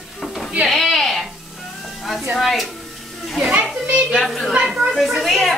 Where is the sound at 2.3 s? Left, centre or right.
Centre.